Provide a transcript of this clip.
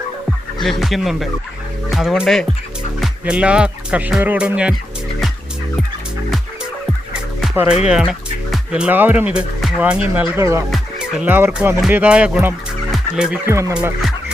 ലഭിക്കുന്നുണ്ട്. അതുകൊണ്ട് എല്ലാ കർഷകരോടും ഞാൻ പറയുകയാണ്, എല്ലാവരും ഇത് വാങ്ങി നൽകുക. എല്ലാവർക്കും അതിന്റേതായ ഗുണം ലഭിക്കുമെന്നുള്ള.